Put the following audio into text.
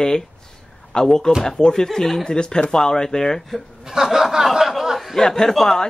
I woke up at 4:15 to this pedophile right there. Yeah, pedophile. I